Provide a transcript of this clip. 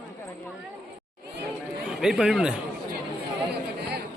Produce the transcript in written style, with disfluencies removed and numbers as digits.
Wait பண்ணி பண்ணு.